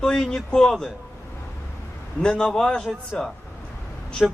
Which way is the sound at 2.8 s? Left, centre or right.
Centre.